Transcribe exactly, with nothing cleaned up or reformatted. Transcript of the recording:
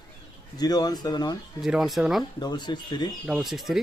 Zero one seven one zero one seven one double six three double six three.